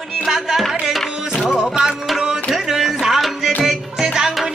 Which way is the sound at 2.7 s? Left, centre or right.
Centre.